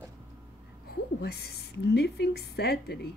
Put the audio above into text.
Who was sniffing sadly?